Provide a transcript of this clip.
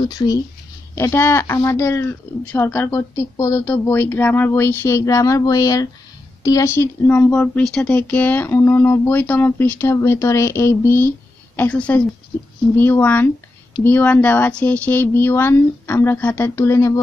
3। এটা আমাদের সরকার কর্তৃক প্রদত্ত বই, গ্রামার বই। সেই গ্রামার বইয়ের 83 নম্বর পৃষ্ঠা থেকে 89তম পৃষ্ঠার ভেতরে এই B exercise B1 দেওয়া আছে। সেই B1 আমরা খাতায় তুলে নেব।